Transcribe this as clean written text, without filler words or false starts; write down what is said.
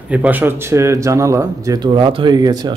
এ পাশে হচ্ছে জানালা, যেহেতু রাত হয়ে গেছে।